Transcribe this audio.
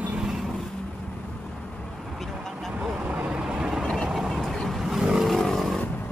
Binuang na po.